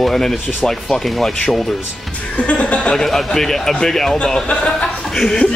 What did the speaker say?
And then it's just like fucking like shoulders. Like a big elbow.